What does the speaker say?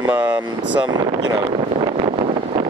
Some, you know,